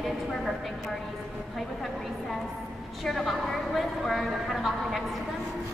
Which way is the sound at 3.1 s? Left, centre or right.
Centre.